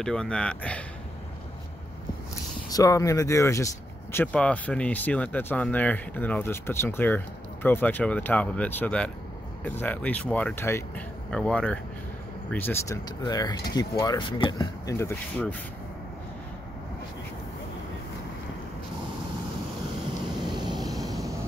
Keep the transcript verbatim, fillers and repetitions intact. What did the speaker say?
Doing that. So all I'm gonna do is just chip off any sealant that's on there, and then I'll just put some clear ProFlex over the top of it so that it's at least watertight or water resistant there to keep water from getting into the roof.